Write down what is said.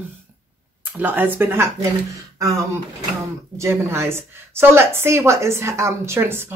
A lot has been happening, Geminis. So let's see what is transpiring.